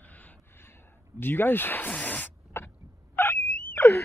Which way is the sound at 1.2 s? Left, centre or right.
Left.